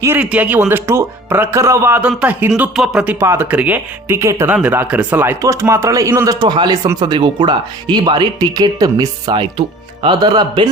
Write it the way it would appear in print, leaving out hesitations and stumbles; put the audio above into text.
ಈ ರೀತಿಯಾಗಿ ಒಂದಷ್ಟು ಪ್ರಖರವಾದಂಥ ಹಿಂದುತ್ವ ಪ್ರತಿಪಾದಕರಿಗೆ ಟಿಕೆಟ್ ಅನ್ನ ನಿರಾಕರಿಸಲಾಯಿತು. ಅಷ್ಟು ಮಾತ್ರ ಅಲ್ಲ, ಇನ್ನೊಂದಷ್ಟು ಹಾಲಿ ಸಂಸದರಿಗೂ ಕೂಡ ಈ ಬಾರಿ ಟಿಕೆಟ್ ಮಿಸ್ ಆಯಿತು. ಅದರ.